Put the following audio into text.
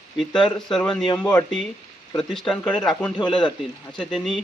इतर सर्व नियम व अटी प्रतिष्ठानकडे राखून ठेवल्या जातील, असे त्यांनी.